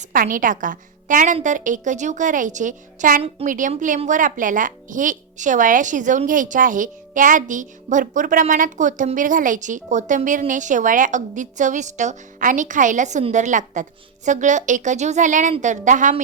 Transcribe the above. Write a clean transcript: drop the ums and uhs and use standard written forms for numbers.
पाणी टाका. त्यानंतर एकजीव करायचे. छान मीडियम फ्लेमवर आपल्याला हे शेवाळ्या शिजवून घ्यायच्या आहे. त्याआधी भरपूर प्रमाणात कोथिंबीर घालायची. कोथिंबीरने शेवाळ्या अगदी चविष्ट आणि खायला सुंदर लागतात. सगळं एकजीव झाल्यानंतर 10